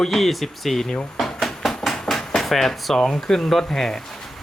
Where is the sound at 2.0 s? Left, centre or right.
Centre.